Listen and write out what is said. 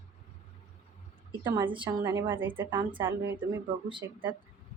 इथं माझं शेंगदाणे भाजायचं काम चालू आहे, तुम्ही बघू शकतात.